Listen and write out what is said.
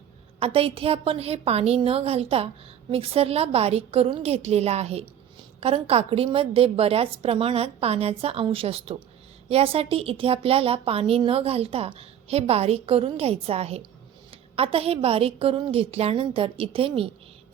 आता इथे आपण हे पाणी न घालता मिक्सरला बारीक करून घेतलेला आहे, कारण काकडीमध्ये बऱ्याच प्रमाणात पाण्याचा अंश असतो. यासाठी इथे आपल्याला पाणी न घालता हे बारीक करून घ्यायचं आहे. आता हे बारीक करून घेतल्यानंतर इथे मी